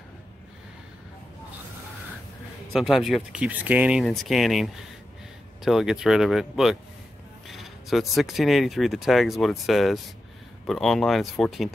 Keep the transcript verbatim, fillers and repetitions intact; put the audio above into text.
Sometimes you have to keep scanning and scanning until it gets rid of it. Look. So it's sixteen eighty-three, the tag is what it says, but online it's fourteen.